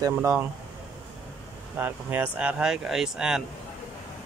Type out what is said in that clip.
តែម្ដងបាទកំហែស្អាតហើយកៅអីស្អាត។